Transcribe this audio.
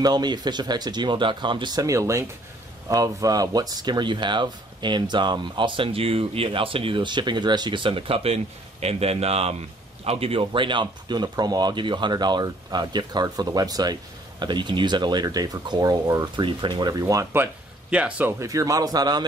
Email me at fishofhex@gmail.com. Just send me a link of what skimmer you have, and I'll send you the shipping address. You can send the cup in, and then I'll give you, right now I'm doing the promo, I'll give you a $100 gift card for the website that you can use at a later date for coral or 3D printing, whatever you want. But yeah, so if your model's not on